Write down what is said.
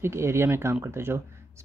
Area में काम करता है, जो।